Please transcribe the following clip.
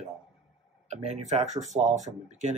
A manufacturer flaw from the beginning.